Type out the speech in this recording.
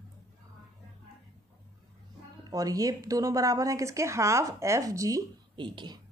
और ये दोनों बराबर हैं किसके, हाफ FGE के।